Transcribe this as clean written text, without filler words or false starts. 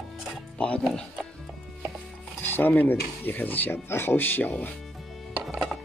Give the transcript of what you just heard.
8个了，上面的也开始下，哎，好小啊。